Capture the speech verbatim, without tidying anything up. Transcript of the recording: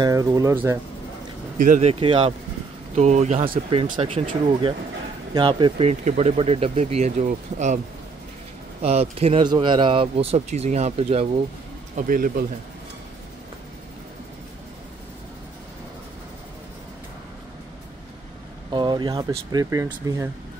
Rollers हैं। इधर देखें आप तो यहाँ से पेंट सेक्शन शुरू हो गया। यहाँ पे पेंट के बड़े बड़े डब्बे भी हैं जो थिनर्स वगैरह वो सब चीज़ें यहाँ पे जो है वो अवेलेबल हैं। और यहाँ पे स्प्रे पेंट्स भी हैं।